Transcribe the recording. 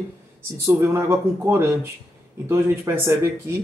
Se dissolveu na água com corante. Então a gente percebe aqui.